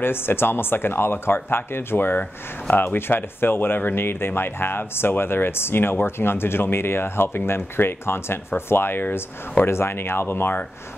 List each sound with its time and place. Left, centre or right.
0.0 s speech: left